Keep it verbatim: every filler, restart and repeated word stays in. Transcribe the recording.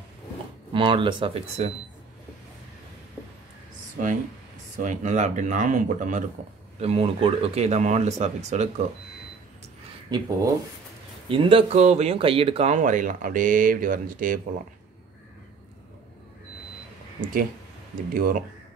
Modulus of x ஸ்வை ஸ்வை நல்லா அப்படி நாமம் போட்ட மாதிரி இருக்கும். மூணு கோடு. ஓகே, இதான் மாடுலஸ் ஆஃப் எக்ஸோட கர்வ். இப்போது இந்த கர்வையும் கையெடுக்காமல் வரையலாம். அப்படியே இப்படி வரைஞ்சிட்டே போகலாம். ஓகே, இது இப்படி வரும்.